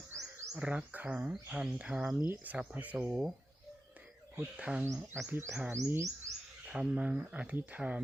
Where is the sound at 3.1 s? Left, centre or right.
Centre.